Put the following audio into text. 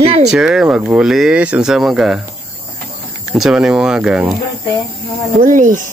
Teacher, magpulis, unsa man ka? Unsa man imong hagang? Pulis.